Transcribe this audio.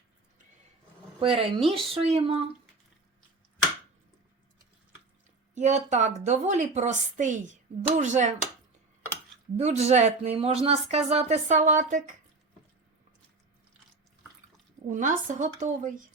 Перемішуємо. І отак, доволі простий, дуже бюджетний, можна сказати, салатик у нас готовий.